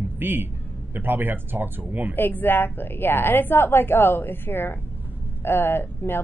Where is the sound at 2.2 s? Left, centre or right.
Left.